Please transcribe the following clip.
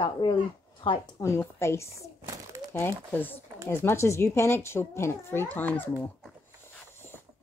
Out really tight on your face, okay? Because as much as you panic, she'll panic 3 times more.